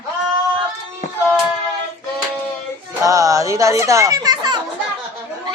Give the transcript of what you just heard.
Happy birthday! Ah, dito, dito.